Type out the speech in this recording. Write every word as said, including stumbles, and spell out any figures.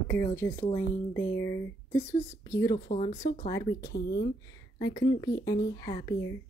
Girl just laying there. This was beautiful. I'm so glad we came. I couldn't be any happier.